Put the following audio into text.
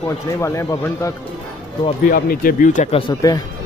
पहुंचने वाले हैं भवन तक, तो अभी आप नीचे व्यू चेक कर सकते हैं।